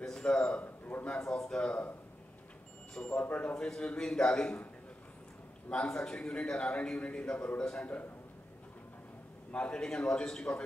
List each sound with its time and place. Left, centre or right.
0.0 s a sound: centre
0.5 s a sound: left
1.2 s a man's voice: centre
1.6 s a man's voice: left
3.1 s a man's voice: left
3.5 s a man's voice: centre
5.7 s a man's voice: centre
9.5 s a man's voice: centre